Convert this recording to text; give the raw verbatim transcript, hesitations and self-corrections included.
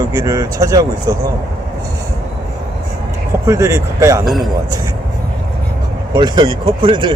여기를 차지하고 있어서 커플들이 가까이 안 오는 것 같아. 원래 여기 커플들.